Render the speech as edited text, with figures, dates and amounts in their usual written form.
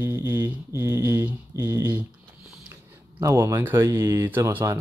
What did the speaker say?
1 1 1 1 1 1。那我们可以这么算。